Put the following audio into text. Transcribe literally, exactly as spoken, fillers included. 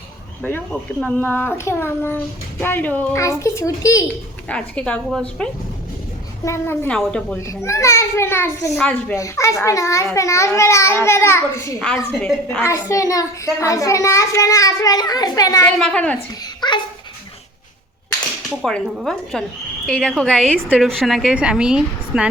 বলো ওকে মাম্মা। ওকে মামা। চলো। আজকে ছুটি। আজকে কাকু আসবে? না না না। না, ওটা বলতে হবে না। না, আসবে না, আসবে না। আসবে। আসবে না, আসবে না, আসবে না, আসবে না। আসবে। আসবে না, আসবে না, আসবে না, আসবে না, আসবে না। তেল মাখানো আছে। আস- ও করে না বাবা, চলো। এই দেখো গাইস, তরুপ সোনাকে আমি স্নান।